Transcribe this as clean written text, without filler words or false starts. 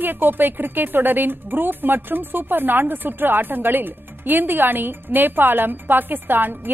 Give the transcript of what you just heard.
கோப்பை கிரிக்கெட் தொடரின் குரூப் மற்றும் சூப்பர் 4 சுற்று ஆட்டங்களில் இந்திய அணி நேபாளம், பாகிஸ்தான்,